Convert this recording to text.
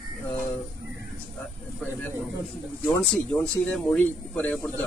ജോൺസിയുടെ മൊഴി ഇപ്പോൾ രേഖപ്പെടുത്തുക.